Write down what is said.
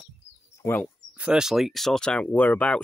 Well, firstly, sort out whereabouts.